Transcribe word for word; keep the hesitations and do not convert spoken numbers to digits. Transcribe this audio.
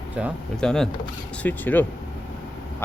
자, 일단은 스위치를.